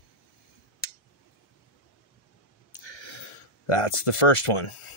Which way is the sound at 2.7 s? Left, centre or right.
Left.